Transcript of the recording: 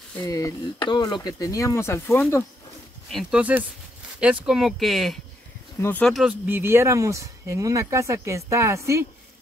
Todo lo que teníamos al fondo. Entonces es como que nosotros viviéramos en una casa que está así.